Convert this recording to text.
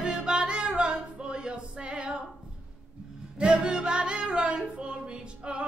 Everybody run for yourself. Everybody run for each other.